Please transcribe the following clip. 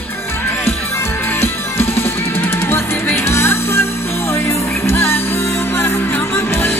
ว่าสิไปหาคนกูอยู่ภาคกูมาเอามาบน